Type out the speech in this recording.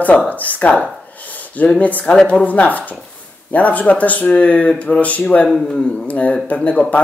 Skalę, żeby mieć skalę porównawczą. Ja na przykład też prosiłem pewnego pana,